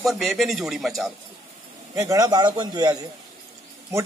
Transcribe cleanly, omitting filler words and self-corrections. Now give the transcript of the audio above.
પર બે બેની જોડીમાં ચાલો. મેં ઘણા બાળકોને જોયા છે. મોટી.